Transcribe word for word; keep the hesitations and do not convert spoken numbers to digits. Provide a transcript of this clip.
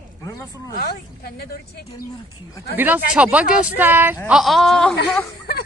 Buna nasıl olur? Al kendine doğru çek. Biraz çaba göster. Aa.